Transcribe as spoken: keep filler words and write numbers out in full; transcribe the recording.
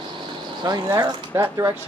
Turning there, that direction.